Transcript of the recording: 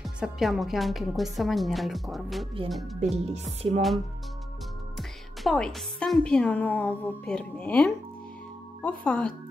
Sappiamo che anche in questa maniera il corvo viene bellissimo. Poi stampino nuovo per me, ho fatto.